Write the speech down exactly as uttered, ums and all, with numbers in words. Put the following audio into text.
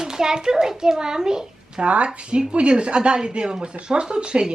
Дякую мамі. Так, всіх поділися. А далі дивимося, що ж тут ще є?